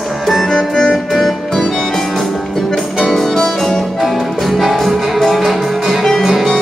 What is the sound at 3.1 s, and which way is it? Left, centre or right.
Music, centre.